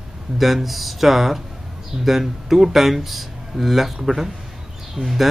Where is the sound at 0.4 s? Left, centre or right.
Centre.